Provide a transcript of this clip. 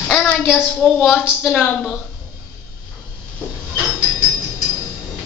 And I guess we'll watch the number.